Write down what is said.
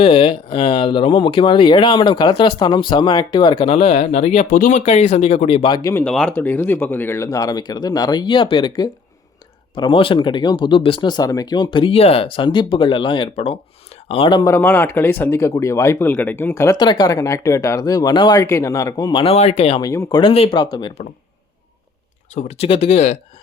அதில் ரொம்ப முக்கியமானது 7ஆம் இடம் கலத்திரஸ்தானம் செம ஆக்டிவாக இருக்கனால நிறைய பொதுமக்களை சந்திக்கக்கூடிய பாக்கியம் இந்த வாரத்தோட இறுதி பகுதிகளிலேருந்து ஆரம்பிக்கிறது. நிறைய பேருக்கு ப்ரமோஷன் கிடைக்கும், புது பிஸ்னஸ் ஆரம்பிக்கும், பெரிய சந்திப்புகள் எல்லாம் ஏற்படும், ஆடம்பரமான ஆட்களை சந்திக்கக்கூடிய வாய்ப்புகள் கிடைக்கும். கலத்திரக்காரகன் ஆக்டிவேட் ஆகிறது, மன வாழ்க்கை நல்லா இருக்கும், மன வாழ்க்கை அமையும், குழந்தை பிராப்தம் ஏற்படும். ஸோ விருச்சிகத்துக்கு